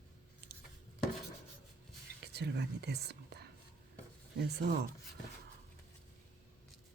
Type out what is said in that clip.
이렇게 절반이 됐습니다. 그래서.